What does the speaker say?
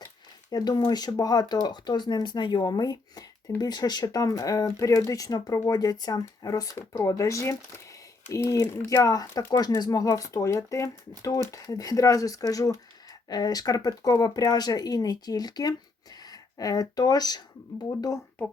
Я думаю, що багато хто з ним знайомий. Тим більше, що там періодично проводяться розпродажі. І я також не змогла встояти. Тут відразу скажу, шкарпеткова пряжа і не тільки. Тож буду